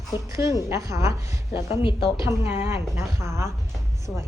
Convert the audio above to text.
ฟุตครึ่งนะคะ แล้วก็มีโต๊ะทำงานนะคะ สวย